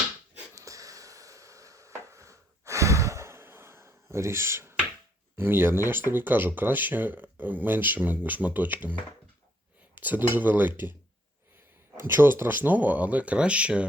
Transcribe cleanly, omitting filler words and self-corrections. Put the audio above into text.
Ріж. Мія, ну я ж тобі кажу, краще меншими шматочками. Це дуже великі. Нічого страшного, але краще.